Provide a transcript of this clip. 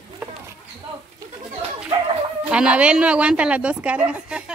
Anabel no aguanta las dos cargas.